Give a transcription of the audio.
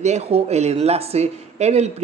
Dejo el enlace en el